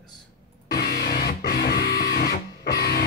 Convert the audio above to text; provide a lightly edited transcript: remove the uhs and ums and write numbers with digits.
This.